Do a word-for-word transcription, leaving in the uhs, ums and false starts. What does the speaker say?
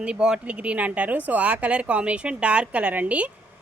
Bottle green అంటారు. So ఆ colour combination dark colour అండి.